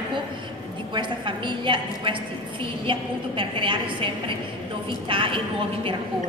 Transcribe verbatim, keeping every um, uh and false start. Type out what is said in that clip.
Di questa famiglia, di questi figli, appunto per creare sempre novità e nuovi percorsi.